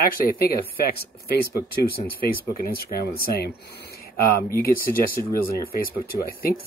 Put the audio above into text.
Actually, I think it affects Facebook too, since Facebook and Instagram are the same. You get suggested reels on your Facebook too. I think the